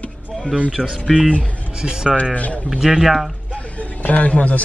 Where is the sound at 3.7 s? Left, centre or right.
Left.